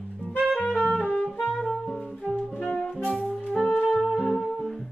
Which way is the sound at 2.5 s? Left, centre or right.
Left.